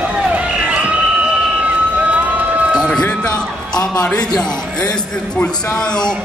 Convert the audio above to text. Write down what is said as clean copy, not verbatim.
Tarjeta amarilla, es expulsado.